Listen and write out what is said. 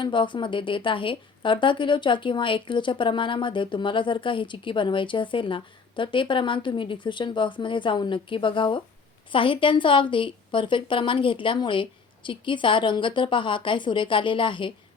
बॉक्समध्ये देत आहे. अर्धा किलोच्या किंवा 1 किलोच्या प्रमाणामध्ये तुम्हाला जर का ही चिक्की बनवायची असेल ना, तर ते प्रमाण तुम्ही डिस्क्रिप्शन बॉक्समध्ये जाऊन नक्की बघावं. साहित्यांचं अगदी परफेक्ट प्रमाण घेतल्यामुळे चिक्कीचा रंग तर पहा काय सुरेख आलेला आहे.